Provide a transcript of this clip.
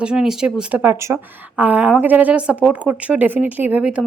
শুনে নিশ্চয়ই বুঝতে পারছো। আর আমাকে যারা যারা সাপোর্ট করছো, ডেফিনেটলি এভাবেই তোমরা।